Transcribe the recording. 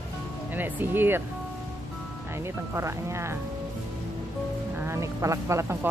Nenek sihir. Nah, ini tengkoraknya. Nah, ini kepala-kepala tengkorak.